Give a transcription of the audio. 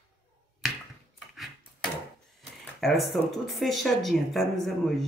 Ó, elas estão tudo fechadinhas, tá, meus amores?